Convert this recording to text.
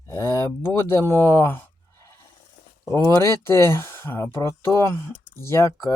Будемо говорити про те, як.